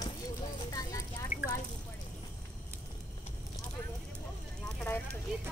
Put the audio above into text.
લાકડા.